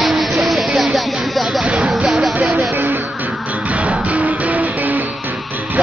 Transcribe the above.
Chained up to the.